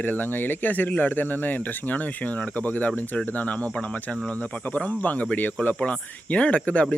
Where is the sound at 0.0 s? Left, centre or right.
Left.